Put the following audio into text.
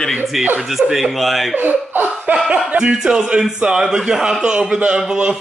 Tea for just being like, details inside, like you have to open the envelope.